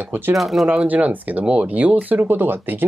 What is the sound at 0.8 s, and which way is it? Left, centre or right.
Speech, right.